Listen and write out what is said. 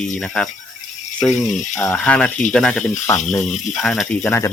นะครับ ซึ่ง5นาทีก็น่าจะเป็นฝั่งหนึ่งอีก 5 นาทีก็น่าจะ